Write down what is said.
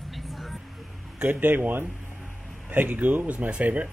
Good day one. Peggy Gou was my favorite.